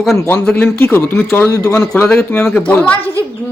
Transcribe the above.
দোকান বন্ধ থাকলে আমি কী করবো? তুমি চলো, যদি দোকান খোলা থাকে তুমি আমাকে বলবে। তোমার যদি।